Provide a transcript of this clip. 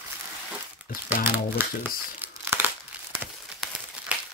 This vinyl, which is